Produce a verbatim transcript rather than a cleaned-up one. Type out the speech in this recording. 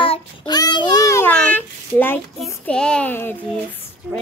In neon like the steady.